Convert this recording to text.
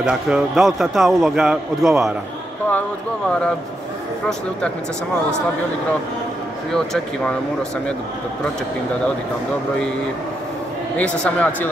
Dakle, da li ta uloga odgovara? Pa odgovara. Prošle utakmice sam malo slabije odigrao i očekivano, morao sam jednu da pročepim, da odigram dobro i nisam samo ja, cijela.